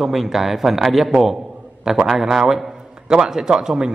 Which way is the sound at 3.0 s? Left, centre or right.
Centre.